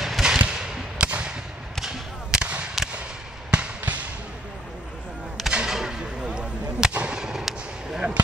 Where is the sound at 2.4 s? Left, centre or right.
Right.